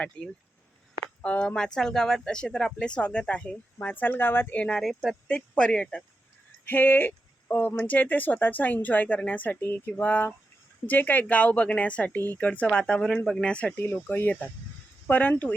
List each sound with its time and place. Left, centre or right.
0.2 s speech: centre; by 4.5 s left
4.5 s speech: centre
4.8 s speech: centre
5.3 s speech: centre
6.7 s speech: left; by 13.8 s centre
14.2 s speech: left